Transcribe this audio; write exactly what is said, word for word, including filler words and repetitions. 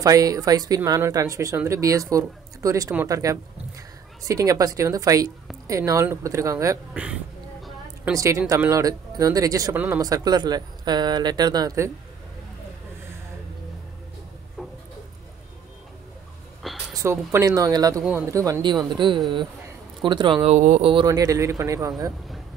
Five five speed manual transmission வந்துட்டு B S four tourist motor cab seating capacity வந்து five நாலுன்னு கொடுத்துருக்காங்க. State இன் தமிழ்நாடு. இது வந்து ரெஜிஸ்டர் பண்ணால் நம்ம சர்க்குலர் லெட்டர் தான் இது. ஸோ புக் பண்ணியிருந்தவங்க எல்லாத்துக்கும் வந்துட்டு வண்டி வந்துட்டு கொடுத்துருவாங்க. ஒவ்வொரு ஒவ்வொரு வண்டியாக டெலிவரி பண்ணிடுவாங்க.